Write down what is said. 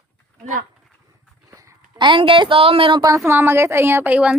Wala. Ayan guys, oh, meron pang sumama guys. Ayun nga, paiwan.